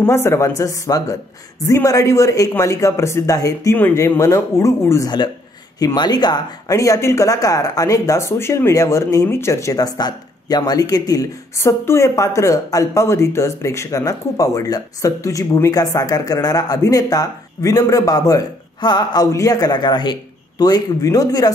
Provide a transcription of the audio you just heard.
तुम्हा सर्वांचं स्वागत. झी मराठीवर एक मालिका प्रसिद्ध आहे, ती म्हणजे मन उडू उडू झालं. ही मालिका आणि यातील कलाकार अनेकदा सोशल मीडियावर नेहमी चर्चेत असतात. या मालिकेतील सत्तू हे पात्र अल्पावधीतच प्रेक्षकांना खूप आवडलं. सत्तूची भूमिका साकार करणारा अभिनेता विनम्र बाभळ हा अवलिया कलाकार आहे. तो एक विनोदवीर.